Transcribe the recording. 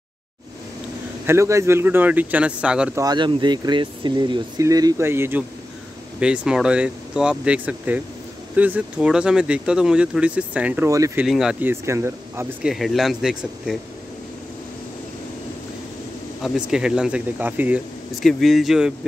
Hello guys, welcome to our YouTube channel Sagar. तो आज हम देख रहे हैं सिलेरियो का ये जो बेस मॉडल है, तो आप देख सकते हैं। तो इसे थोड़ा सा मैं देखता तो मुझे थोड़ी सी सेंट्रो वाली फीलिंग आती है इसके अंदर। आप इसके हेडलैम्प्स देख सकते हैं, आप इसके हेडलैम्प्स देखते हैं काफ़ी है। इसके व्हील जो है।